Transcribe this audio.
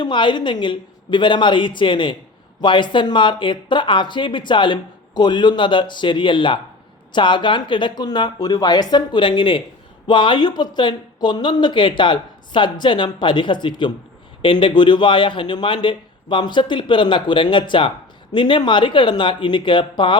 ആയിരുന്നെങ്കിൽ വിവരമറിയിച്ചേനെ. വയസ്സന്മാർ എത്ര ആക്ഷേപിച്ചാലും കൊല്ലുന്നത് ശരിയല്ല. ചാകാൻ കിടക്കുന്ന ഒരു വയസ്സൻ കുരങ്ങിനെ വായുപുത്രൻ കൊന്നെന്ന് കേട്ടാൽ സജ്ജനം പരിഹസിക്കും. എന്റെ ഗുരുവായ ഹനുമാന്റെ വംശത്തിൽ പിറന്ന കുരങ്ങച്ച, നിന്നെ മറികടന്നാൽ എനിക്ക്.